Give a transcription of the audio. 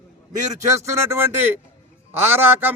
మీరు చేస్తున్నటువంటి ఆరా.